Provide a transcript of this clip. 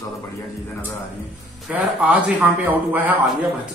ज्यादा बढ़िया चीजें नजर आ रही हैं। खैर आज यहाँ पे आउट हुआ है आलिया भट्ट।